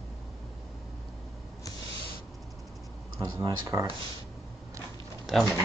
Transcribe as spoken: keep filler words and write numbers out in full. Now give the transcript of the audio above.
That's a nice card. That one.